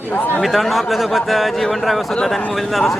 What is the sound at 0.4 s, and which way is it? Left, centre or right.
Speech, centre.